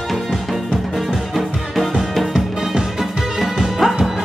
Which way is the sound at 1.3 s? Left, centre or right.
Centre.